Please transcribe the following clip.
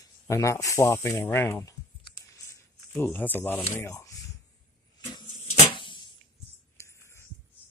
and not flopping around. Ooh, that's a lot of mail.